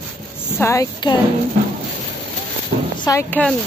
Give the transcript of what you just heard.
Saigon. Saigon.